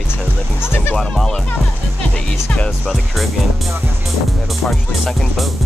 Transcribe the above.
To Livingston, Guatemala, the east coast by the Caribbean. We have a partially sunken boat.